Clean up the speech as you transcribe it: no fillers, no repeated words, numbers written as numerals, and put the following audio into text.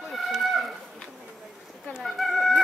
行かない。